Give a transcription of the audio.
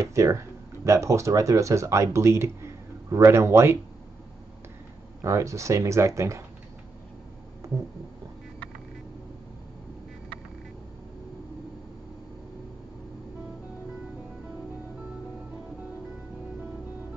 There. That poster right there that says I bleed red and white. Alright, it's the same exact thing.